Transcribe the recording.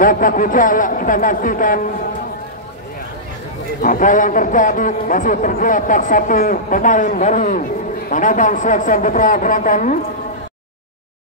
Bapak Wijaya, kita nantikan apa yang terjadi. Masih tergeletak satu pemain dari Tanah Abang Selection Putra Penonton.